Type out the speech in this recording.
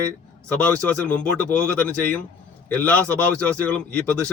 സഭാവിശ്വാസികൾ മുമ്പോട്ട് പോവുക തന്നെ ചെയ്യും. എല്ലാ സഭാവിശ്വാസികളും ഈ